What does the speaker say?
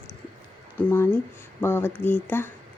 Mani Bhagavad Gita.